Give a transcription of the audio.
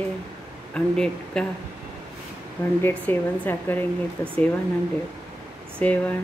100 का 100 7 सा करेंगे तो 700 7।